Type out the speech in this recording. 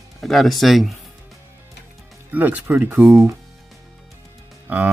I gotta say, it looks pretty cool.